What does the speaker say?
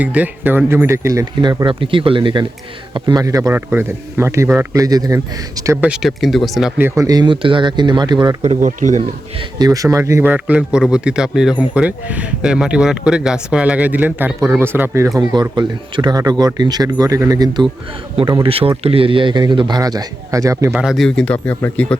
দিয়ে যখন জমিটা কিনলেন, কেনার পরে আপনি কী করলেন, এখানে আপনি মাটিটা ভরাট করে দেন। মাটি ভরাট করলে যে দেখেন step by step কিন্তু করছেন। আপনি এখন এই মুহূর্তে জায়গা কিনে মাটি ভরাট করে ঘর তুলে দেন নাই, এই বছর মাটি ভরাট করলেন, পরবর্তীতে আপনি এরকম করে মাটি ভরাট করে গাছপালা লাগাই দিলেন, তারপরের বছর আপনি এরকম ঘর করলেন, ছোটোখাটো ঘর, টিন শেড ঘর। এখানে কিন্তু মোটামুটি শহরতলি এরিয়া, এখানে কিন্তু ভাড়া যায়। কাজে আপনি ভাড়া দিয়েও কিন্তু আপনি আপনার কী করতে